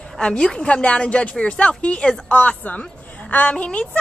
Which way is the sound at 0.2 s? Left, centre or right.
Centre.